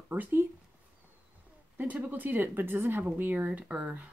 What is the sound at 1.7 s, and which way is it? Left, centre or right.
Speech, right.